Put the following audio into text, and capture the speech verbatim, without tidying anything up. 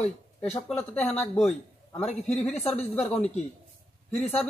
এসব করলে তো টেহা নাকবই। আমার কি free free service দিবার কোন নাকি? Free service.